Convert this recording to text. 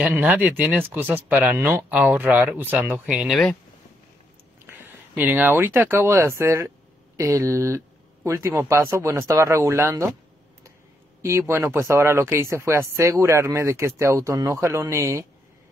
Ya nadie tiene excusas para no ahorrar usando GNV. Miren, ahorita acabo de hacer el último paso. Bueno, estaba regulando. Y bueno, pues ahora lo que hice fue asegurarme de que este auto no jalonee.